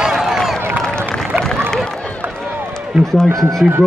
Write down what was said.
Looks like since she broke.